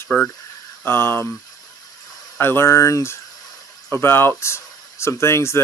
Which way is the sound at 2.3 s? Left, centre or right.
Left.